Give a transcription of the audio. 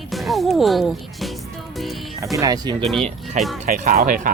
โอ้โห อ่ะพี่นายชิมตัวนี้ไข่ขาวไข่ขาว